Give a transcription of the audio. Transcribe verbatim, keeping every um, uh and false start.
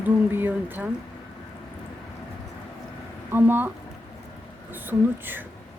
Bir yöntem. Ama sonuç.